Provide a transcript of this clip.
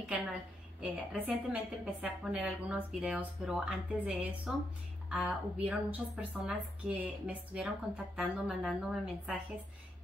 Mi canal. Recientemente empecé a poner algunos videos, pero antes de eso hubieron muchas personas que me estuvieron contactando, mandándome mensajes.